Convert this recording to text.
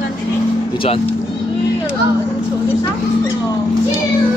你转。对了，这个球就上去了。